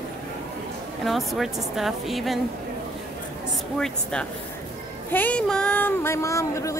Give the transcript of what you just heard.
And all sorts of stuff, even sports stuff. Hey, Mom! My mom literally